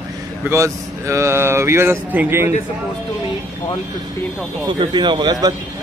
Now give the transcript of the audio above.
Because we were just thinking we were supposed to meet on 15th of August. So 15th of August, but